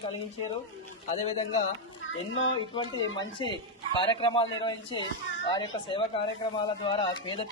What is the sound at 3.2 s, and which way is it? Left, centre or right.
Speech, centre.